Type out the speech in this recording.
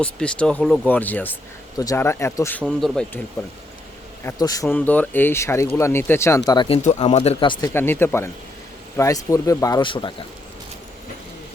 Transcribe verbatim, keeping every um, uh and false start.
পিসটাও হলো গর্জিয়াস। তো যারা এত সুন্দর, বা একটু হেল্প করেন, এত সুন্দর এই শাড়িগুলো নিতে চান, তারা কিন্তু আমাদের কাছ থেকে নিতে পারেন। প্রাইস পড়বে বারোশো টাকা।